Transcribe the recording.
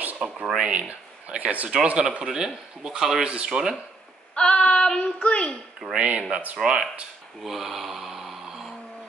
Of green. Okay, so Jordan's going to put it in. What color is this, Jordan? Green. Green, that's right. Whoa.